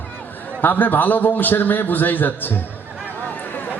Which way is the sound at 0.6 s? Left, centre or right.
Left.